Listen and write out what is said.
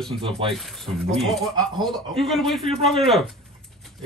Of like some weed. Hold on. You're gonna wait for your brother to.